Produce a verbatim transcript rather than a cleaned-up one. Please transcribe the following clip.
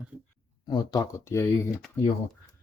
Отак от я його.